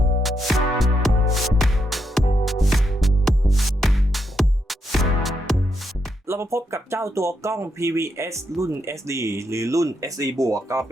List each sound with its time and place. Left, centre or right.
0.2 s music: centre
6.2 s speech: right